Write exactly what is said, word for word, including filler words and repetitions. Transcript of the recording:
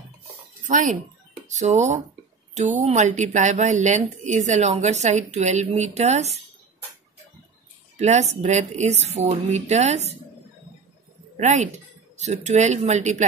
Fine. So two multiply by length is a longer side twelve meters plus breadth is four meters, right? So twelve multiply.